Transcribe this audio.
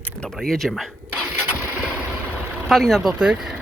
Dobra, jedziemy. Pali na dotyk.